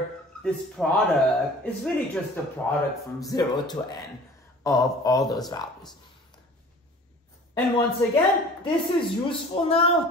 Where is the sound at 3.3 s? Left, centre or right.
Centre.